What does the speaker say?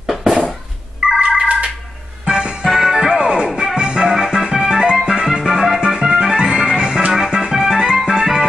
Go!